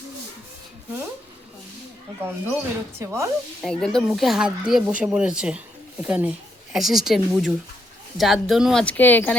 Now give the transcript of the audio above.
গন্ধও বেরোচ্ছে বল। একজন তো মুখে হাত দিয়ে বসে পড়েছে এখানে, অ্যাসিস্ট্যান্ট বুজুর, যার জন্য আজকে এখানে।